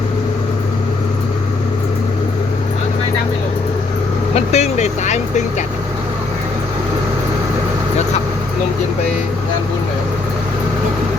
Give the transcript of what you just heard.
ทำไมดำไม่ลง มันตึงเลยสายมันตึงจัด เดี๋ยวขับนมเย็นไปงานบุญหน่อย